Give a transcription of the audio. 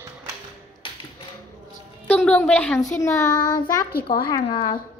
Tương đương với hàng xuyên giáp thì có hàng.